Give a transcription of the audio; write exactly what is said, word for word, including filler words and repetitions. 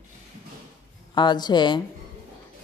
आज है।